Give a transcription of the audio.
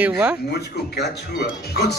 वाह। मुझको क्या छुआ कुछ।